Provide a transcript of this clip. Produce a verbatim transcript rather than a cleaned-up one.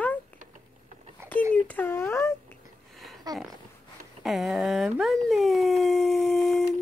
Can you talk? Evelyn.